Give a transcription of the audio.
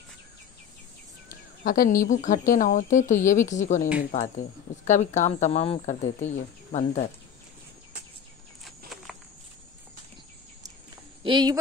अगर नींबू खट्टे ना होते तो ये भी किसी को नहीं मिल पाते, इसका भी काम तमाम कर देते ये बंदर। ये।